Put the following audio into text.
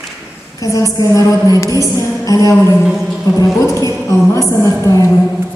Казахская народная песня «Аляулым» в обработке Алмаса Нарбаева.